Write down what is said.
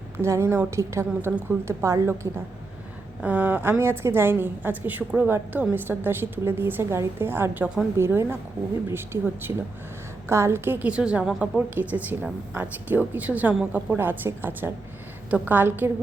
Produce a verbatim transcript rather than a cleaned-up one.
জানি না ও ঠিকঠাক মতন খুলতে পারলো কি না। আমি আজকে যাইনি, আজকে শুক্রবার তো মিস্টার দাসই তুলে দিয়েছে গাড়িতে। আর যখন বেরোয় না খুবই বৃষ্টি হচ্ছিল। কালকে কিছু জামা কাপড় কেচেছিলাম, আজকেও কিছু জামা কাপড় আছে কাচার, তো কালকের।